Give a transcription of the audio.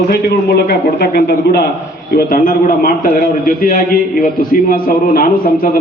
ಸೊಸೈಟಿಗಳ ಮೂಲಕ ಕೊಡ್ತಕ್ಕಂಥದ್ದು ಕೂಡ ಇವತ್ತು ಅಣ್ಣರು ಕೂಡ ಮಾಡ್ತಾ ಇದ್ದಾರೆ. ಅವ್ರ ಜೊತೆಯಾಗಿ ಇವತ್ತು ಶ್ರೀನಿವಾಸ್ ಅವರು, ನಾನು ಸಂಸದ.